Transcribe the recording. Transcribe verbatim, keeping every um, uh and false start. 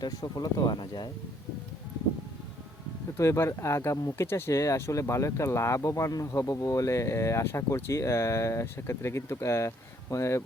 সফলতাও আনা যায়। তো এবার আগাম মুখে চাষে আসলে ভালো একটা লাভবান হব বলে আশা করছি। সেক্ষেত্রে কিন্তু।